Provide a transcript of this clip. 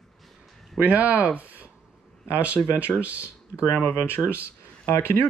We have Ashley Ventures, Grandma Ventures. Can you